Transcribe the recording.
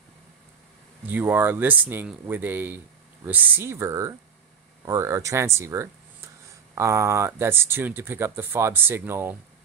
You are listening with a receiver or transceiver that's tuned to pick up the fob signal.